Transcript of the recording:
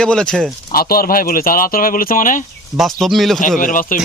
কে বলেছে? আতোয়ার ভাই বলেছে। আর আতোয়ার ভাই বলেছে মানে বাস্তব মিলে হতে হবে। একেবারে বাস্তব।